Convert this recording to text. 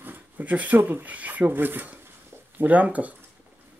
Короче, все тут, все в этих лямках.